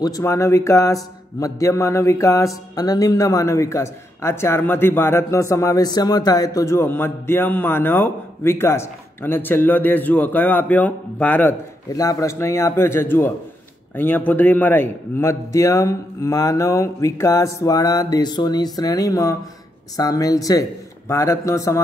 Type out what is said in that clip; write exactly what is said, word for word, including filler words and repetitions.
ઉચ્ચ માનવ વિકાસ, મધ્યમ માનવ વિકાસ અને નિમ્ન માનવ વિકાસ. આ ચારમાંથી ભારતનો સમાવેશ શેમાં થાય? તો જુઓ, મધ્યમ માનવ વિકાસ. અને છેલ્લો દેશ જુઓ કયો આપ્યો? ભારત. એટલે આ પ્રશ્ન અહીંયા આપ્યો છે. જુઓ, અહીંયા ફુદરી મરાઈ, મધ્યમ માનવ વિકાસવાળા દેશોની શ્રેણીમાં સામેલ છે. ભારતનો સમાવેશ.